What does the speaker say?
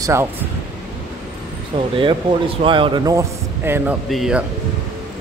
South. So the airport is right on the north end of the